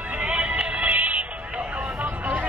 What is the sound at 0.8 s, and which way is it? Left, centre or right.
Music, right.